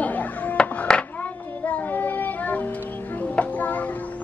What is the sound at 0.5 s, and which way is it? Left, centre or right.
Music, left.